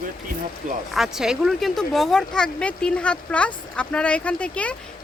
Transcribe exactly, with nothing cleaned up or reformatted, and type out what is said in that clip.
তিন had plus. আচ্ছা, এগুলোর কিন্তু বহর থাকবে তিন হাত প্লাস। আপনারা এখান থেকে।